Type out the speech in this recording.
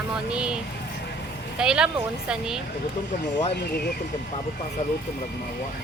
Mo ni. Kaila mo unsa ni? Gutom ka mo, wa mo gugutom ka paabot pa sa luto murag mawa.